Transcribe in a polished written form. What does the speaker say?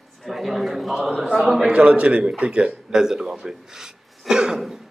चलो चिली में, ठीक है, डेजर्ट वहाँ पे।